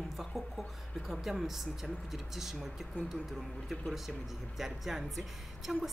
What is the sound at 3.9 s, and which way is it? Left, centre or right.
A woman's voice, centre.